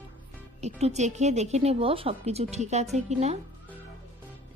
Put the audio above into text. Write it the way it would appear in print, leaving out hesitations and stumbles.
একটু চেখে দেখে নেব সব কিছু ঠিক আছে কিনা।